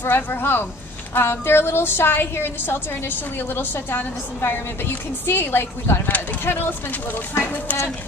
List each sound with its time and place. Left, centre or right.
0.0 s a woman's voice: left